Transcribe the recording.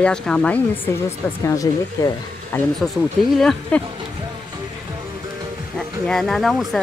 Voyage quand même, c'est juste parce qu'Angélique, elle aime ça sauter, là. Il y a une annonce.